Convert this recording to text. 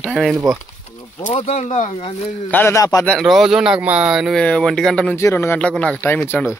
Time అయింది పో. కాదా రోజు నాకు మా నువ్వు 1 గంట నుంచి 2 గంటలకు నాకు టైం ఇచ్చాడు.